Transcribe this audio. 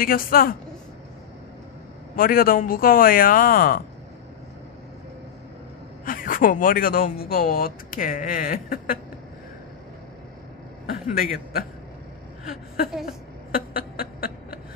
움직였어? 머리가 너무 무거워요. 아이고, 머리가 너무 무거워. 어떡해. 안 되겠다.